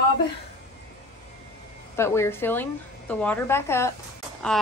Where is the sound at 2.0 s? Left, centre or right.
Centre.